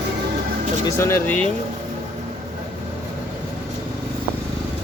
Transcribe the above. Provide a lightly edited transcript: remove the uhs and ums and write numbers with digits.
পিছনের রিম।